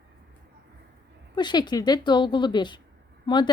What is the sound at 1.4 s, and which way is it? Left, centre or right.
A woman's voice, centre.